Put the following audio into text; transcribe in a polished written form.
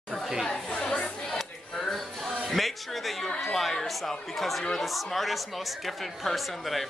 For Kate. Make sure that you apply yourself because you are the smartest, most gifted person that I've